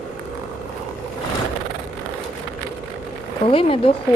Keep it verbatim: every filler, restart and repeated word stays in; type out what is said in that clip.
Коли ми доходимо